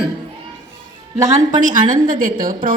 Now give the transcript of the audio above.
लहानपणी आनंद देतं.